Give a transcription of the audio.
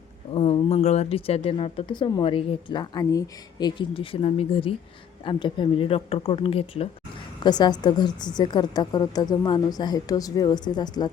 मंगळवार डिस्चार्ज देणार होता तो सोमवारी घेतला आणि एक इंजेक्शन आम्ही घरी आमच्या फॅमिली डॉक्टरकडून घेतलं. कसं असतं, घरचं जे करता करता जो माणूस आहे तोच व्यवस्थित असला.